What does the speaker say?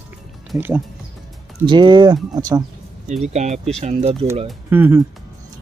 ठीक है जी। अच्छा, ये भी काफ़ी शानदार जोड़ा है।